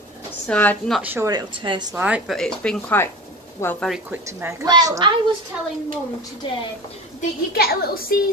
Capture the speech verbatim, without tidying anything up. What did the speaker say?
So I'm not sure what it'll taste like, but it's been quite, well, very quick to make. actually. Well, I was telling Mum today that you get a little season.